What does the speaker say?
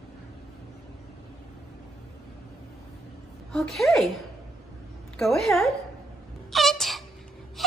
Okay, go ahead.